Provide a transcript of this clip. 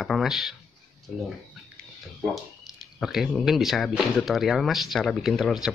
Apa Mas? Telur ceplok. Oke, mungkin bisa bikin tutorial Mas, cara bikin telur ceplok.